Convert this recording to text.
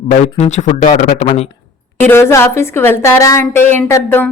బయట నుంచి food order పెట్టమని. ఈరోజు ఆఫీస్కి వెళ్తారా అంటే ఏంటర్థం?